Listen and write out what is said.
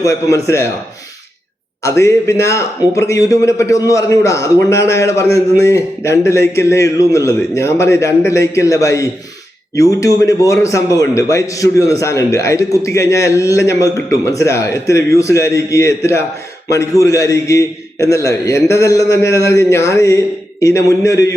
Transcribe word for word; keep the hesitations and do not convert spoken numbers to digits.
കുഴപ്പം മനസ്സിലായോ? അത് പിന്നെ മൂപ്പർക്ക് യൂട്യൂബിനെ പറ്റി ഒന്നും അറിഞ്ഞുകൂടാ. അതുകൊണ്ടാണ് അയാൾ പറഞ്ഞത് എന്തെന്ന്, രണ്ട് ലൈക്കല്ലേ ഉള്ളൂ എന്നുള്ളത്. ഞാൻ പറഞ്ഞു രണ്ട് ലൈക്കല്ലേ ഭായി, യൂട്യൂബിന് വേറൊരു സംഭവമുണ്ട്, വൈറ്റ് സ്റ്റുഡിയോ എന്ന സാധനമുണ്ട്. അതിൽ കുത്തിക്കഴിഞ്ഞാൽ എല്ലാം നമുക്ക് കിട്ടും, മനസ്സിലായോ? എത്ര വ്യൂസ് കാരിക്ക്, എത്ര മണിക്കൂർ കാരിക്ക് എന്നല്ല. എന്റെതെല്ലാം തന്നെ ഞാൻ ഇതിനെ മുന്നേ ഒരു.